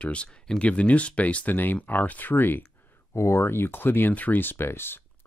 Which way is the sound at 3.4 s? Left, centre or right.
Left.